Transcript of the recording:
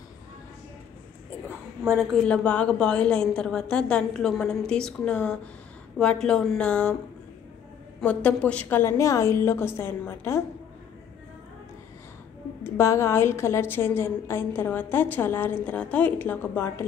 మనకు ఇలా బాగా బాయిల్ అయిన తర్వాత దాంట్లో మనం తీసుకున్న వాటిలో ఉన్న మొత్తం పోషకాలన్నీ ఆయిల్లోకి వస్తాయన్నమాట. బాగా oil colour change అయిన తర్వాత, చల్లారిన తర్వాత ఇట్లా ఒక బాటిల్.